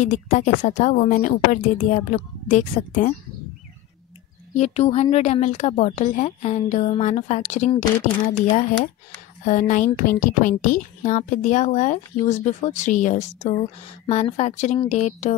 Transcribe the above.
ये दिखता कैसा था वो मैंने ऊपर दे दिया, आप लोग देख सकते हैं। ये 200 ml का बॉटल है and manufacturing date यहाँ दिया है 9/2020। यहाँ पे दिया हुआ है use before 3 years. तो मैन्युफैक्चरिंग डेट।